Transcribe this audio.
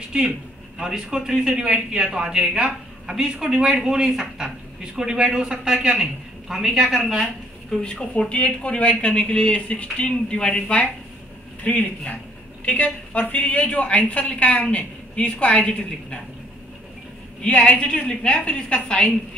16 और इसको 3 से डिवाइड किया तो आ जाएगा। अभी इसको डिवाइड हो नहीं सकता, इसको डिवाइड हो सकता है क्या? नहीं। तो हमें क्या करना है, तो इसको 48 को डिवाइड करने के लिए 16 डिवाइडेड बाय 3 लिखना है, ठीक है। और फिर ये जो आंसर लिखा है हमने, ये इसको as it is लिखना है, ये as it is लिखना है। फिर इसका साइन।